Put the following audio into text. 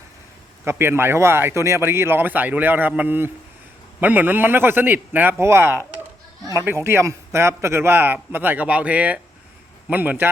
ก็เปลี่ยนใหม่เพราะว่าไอ้ตัวเนี้ยเมื่อกี้ลองเอาไปใส่ดูแล้วนะครับ มันเหมือนมันไม่ค่อยสนิทนะครับ เพราะว่า มันเป็นของเทียมนะครับถ้าเกิดว่ามาใส่กับวาล์วเท มันเหมือนจะ